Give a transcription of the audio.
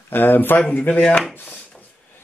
500 milliamps.